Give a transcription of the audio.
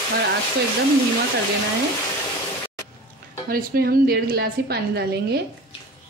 और आँच को एकदम धीमा कर देना है। और इसमें हम 1.5 गिलास ही पानी डालेंगे।